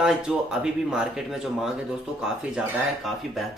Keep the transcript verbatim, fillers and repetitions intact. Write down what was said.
जो अभी भी मार्केट में जो मांग है दोस्तों काफी ज्यादा है, काफी बेहतर।